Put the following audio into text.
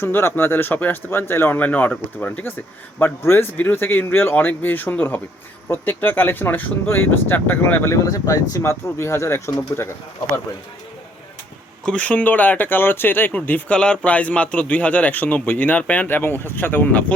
সুন্দর। আপনারা চাইলে শপে আসতে পারেন, চাইলে অনলাইনে অর্ডার করতে পারেন, ঠিক আছে? But dress video থেকে ইন রিয়েল অনেক বেশি সুন্দর হবে। প্রত্যেকটা কালেকশন অনেক সুন্দর। এই ড্রেস চারটা কালার অ্যাভেলেবেল আছে। প্রাইস দিচ্ছি মাত্র 2190 টাকা, অফার প্রাইস। খুবই সুন্দর। আর একটা কালার হচ্ছে এটা একটু deep colour, price মাত্র 2190। ইনার প্যান্ট এবং সাথে ওড়না।